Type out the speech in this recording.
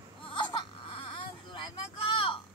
Surat ma ko.